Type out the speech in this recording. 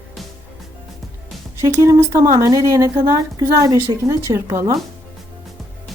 Şekerimiz tamamen eriyene kadar güzel bir şekilde çırpalım.